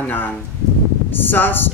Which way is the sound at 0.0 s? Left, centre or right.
Left.